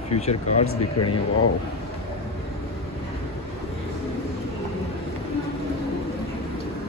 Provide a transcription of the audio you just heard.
Future cars भी खड़ी हैं, वाओ।